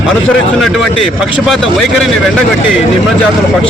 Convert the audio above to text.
అనుసరిస్తున్నటువంటి పక్షపాత వైఖరిని వెండగట్టి నిమ్న జాతుల పక్ష.